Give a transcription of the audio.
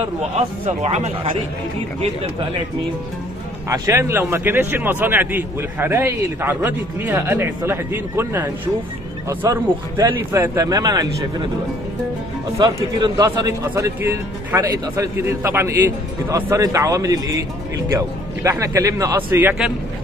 واثر وعمل حريق كبير جدا في قلعه مين؟ عشان لو ما كانتش المصانع دي والحرائق اللي اتعرضت ليها قلعه صلاح الدين كنا هنشوف اثار مختلفة تماما عن اللي شايفينها دلوقتي. اثار كتير اندثرت، اثار كتير اتحرقت، اثار كتير طبعا إيه اتاثرت بعوامل الايه؟ الجو. يبقى إحنا اتكلمنا قصر يكن.